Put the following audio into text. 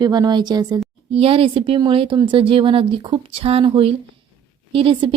बनवायची असेल. या रेसिपीमुळे तुमचं जेवण अगदी खूप छान होईल. ही रेसिपी.